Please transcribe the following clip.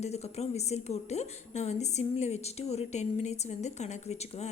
வெந்ததுக்கப்புறம் விசில் போட்டு நான் வந்து சிம்மில் வச்சுட்டு ஒரு 10 மினிட்ஸ் வந்து கணக்கு வச்சுக்குவேன்.